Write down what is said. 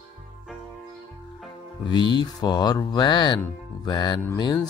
V for van. Van means